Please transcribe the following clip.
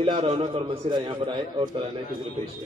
रौनक और मसीरा यहाँ पर आए और तराना की पेश।